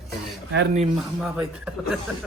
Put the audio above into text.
ಯಾರು ನಿಮ್ಮ ಅಮ್ಮ ಬೈತಾರೆ.